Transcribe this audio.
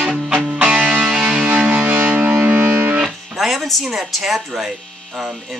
Now I haven't seen that tabbed right in